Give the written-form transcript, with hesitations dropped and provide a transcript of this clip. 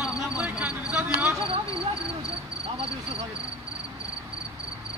Toplayın kendinize hadi ya. Tamam hadi Yusuf hadi.